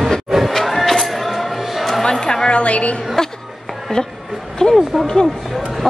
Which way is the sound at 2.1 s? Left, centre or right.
Centre.